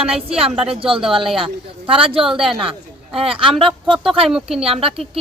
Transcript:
জানাইছি আমরা জল দেওয়ার লাইয়া, তারা জল দেয় না। হ্যাঁ, আমরা কত খাইমু কিনি, আমরা কি?